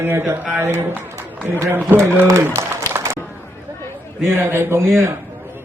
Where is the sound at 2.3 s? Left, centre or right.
Right.